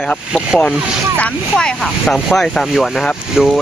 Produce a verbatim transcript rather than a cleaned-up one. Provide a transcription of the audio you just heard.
ครับป๊อปคอร์น สามควายค่ะ สามควายสามหยวนนะครับ ดู